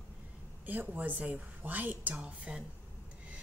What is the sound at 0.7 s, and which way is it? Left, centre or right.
A woman's voice, right.